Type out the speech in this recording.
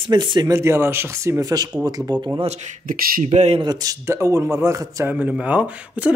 بالنسبة للاستعمال ديالها الشخصي ما فيهاش قوة البوطونات، داكشي باين غتشد أول مرة غتعامل معها.